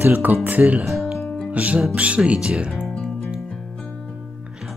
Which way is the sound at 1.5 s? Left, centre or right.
Right.